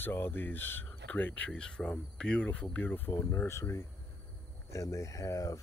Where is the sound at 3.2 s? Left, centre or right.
Left.